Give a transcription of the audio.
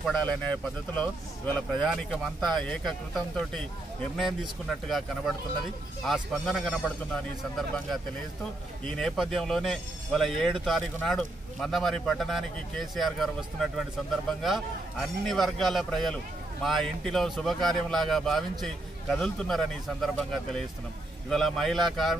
పడాలనే పద్ధతిలో ఇవాళ ప్రజానీకం అంతా ఏకకృతంతో నిర్ణయం తీసుకున్నట్టుగా కనబడుతున్నది. ఆ స్పందన కనబడుతున్నదని ఈ సందర్భంగా తెలియజేస్తూ, ఈ నేపథ్యంలోనే ఇవాళ 7 తారీఖు నాడు మందమర్రి పట్టణానికి కేసీఆర్ గారు వస్తున్నటువంటి సందర్భంగా అన్ని వర్గాల ప్రజలు మా ఇంటిలో శుభకార్యంలాగా భావించి కదులుతున్నారని ఈ సందర్భంగా తెలియజేస్తున్నాం. ఇవాళ మహిళా